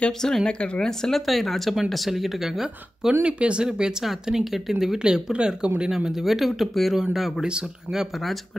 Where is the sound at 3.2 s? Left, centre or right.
Right; by 4.7 s centre.